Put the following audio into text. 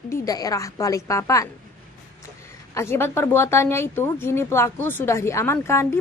di daerah Balikpapan. Akibat perbuatannya itu, kini pelaku sudah diamankan di